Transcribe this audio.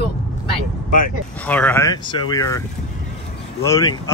Cool. Bye. Bye. All right, so we are loading